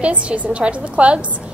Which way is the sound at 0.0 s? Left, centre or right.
Right.